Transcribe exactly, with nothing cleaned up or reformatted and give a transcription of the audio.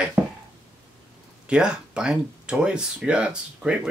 Yeah, buying toys. Yeah, it's a great way.